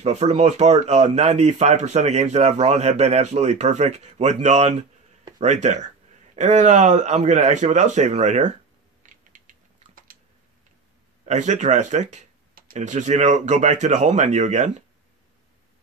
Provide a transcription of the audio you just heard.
But for the most part, 95% of games that I've run have been absolutely perfect with none right there. And then I'm going to exit without saving right here. Exit Drastic. And it's just going to go back to the home menu again.